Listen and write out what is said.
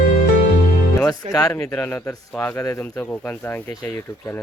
नमस्कार मित्रांनो, तर स्वागत आहे तुमचं कोकणचा अंकेश या यूट्यूब चॅनल.